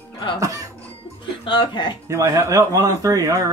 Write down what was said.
Oh. Okay. You might have, oh, 1 on 3. All